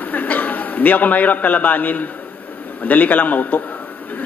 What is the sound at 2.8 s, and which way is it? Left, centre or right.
Speech, left.